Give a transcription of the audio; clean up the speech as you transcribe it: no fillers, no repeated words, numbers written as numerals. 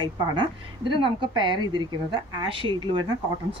ടൈപ്പാണ്. ഇതിന് നമുക്ക് പെയർ ചെയ്തിരിക്കുന്നത് ആഷ് ഷെയ്ഡിൽ വരുന്ന കോട്ടൺ.